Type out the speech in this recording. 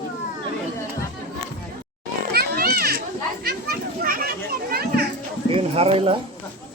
ಏನು ಹಾರ ಇಲ್ಲ.